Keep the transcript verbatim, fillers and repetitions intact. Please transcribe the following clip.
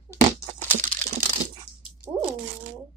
Ooh.